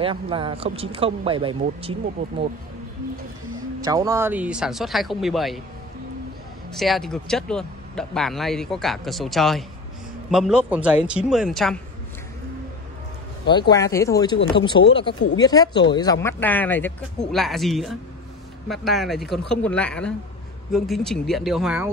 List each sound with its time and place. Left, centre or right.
0.0 s speech: centre
3.8 s speech: centre
6.7 s speech: centre
13.5 s speech: centre